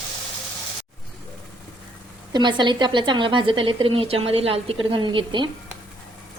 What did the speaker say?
तर मसाला इथे आपला चांगला भाजत आले तर मी ह्याच्यामध्ये लाल तिखट घालून घेते.